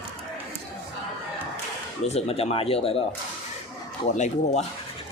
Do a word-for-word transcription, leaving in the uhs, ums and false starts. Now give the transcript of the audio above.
รู้สึกมันจะมาเยอะไปเปล่า โกรธอะไรกูเปล่าวะ